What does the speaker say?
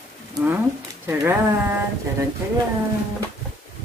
Charan, charan, charan.